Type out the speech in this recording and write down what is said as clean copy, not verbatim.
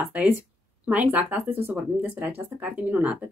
Astăzi, mai exact, astăzi o să vorbim despre această carte minunată.